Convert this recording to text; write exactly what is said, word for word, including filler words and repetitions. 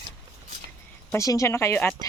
Pasensya na kayo at.